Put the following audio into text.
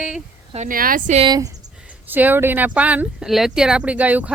અને આ છે શેવડીના પાન, એટલે અત્યારે આપણી ગાયું.